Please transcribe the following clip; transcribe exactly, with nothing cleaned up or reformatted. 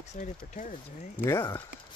Excited for turds, right? Yeah.